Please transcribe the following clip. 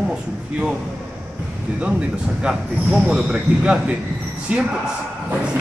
¿Cómo surgió? ¿De dónde lo sacaste? ¿Cómo lo practicaste? Siempre,